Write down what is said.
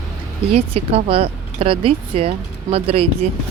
Є цікава традиція в Мадриді.